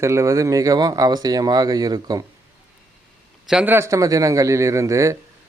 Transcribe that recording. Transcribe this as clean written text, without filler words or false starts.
செல்லுவது மிகவும் அவசியமாக இருக்கும். சந்திராஷ்டம தினங்களிலிருந்து.